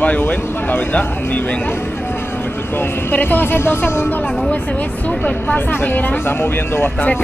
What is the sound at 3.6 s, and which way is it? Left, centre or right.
Speech, left.